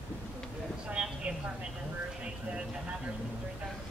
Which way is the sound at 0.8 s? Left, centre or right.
Centre.